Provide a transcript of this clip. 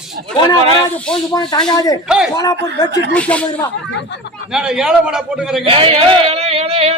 போனா வராது, போது போனா தாங்காது. சோலாப்பூர் பெட்ஷீட் 150 ரூபாய். என்னடா ஏழை மடா போட்டுக்கிறீங்க? ஏய், ஏழை, ஏழை, ஏழை.